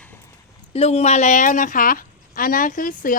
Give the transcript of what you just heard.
ลุงมาแล้วนะคะ อันนั้นคือเสือ